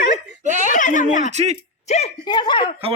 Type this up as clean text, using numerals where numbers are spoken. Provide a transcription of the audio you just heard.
তুলমুলছি।